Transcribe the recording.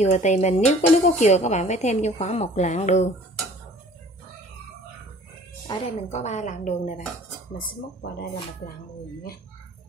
Dừa thì mình nếu có nước cốt dừa các bạn phải thêm vô khoảng 1 lạng đường. Ở đây mình có 3 lạng đường này bạn, mình sẽ múc vào đây là 1 lạng đường nha.